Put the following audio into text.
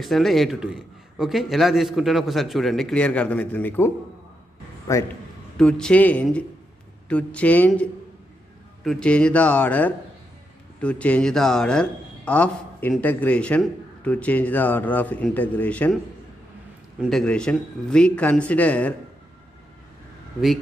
అంటే a to 2a. Okay, ఎలా తీసుకుంటానో ఒకసారి చూడండి, క్లియర్గా అర్థమవుతుంది మీకు. Right, to change the order of integration, to change the order of integration we consider.